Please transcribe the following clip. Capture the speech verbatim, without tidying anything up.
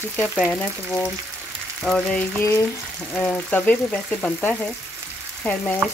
का पैन है तो वो, और ये तवे पे वैसे बनता है। खैर मैं।